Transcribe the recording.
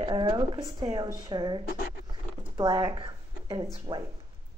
Aeropostale shirt. It's black and it's white.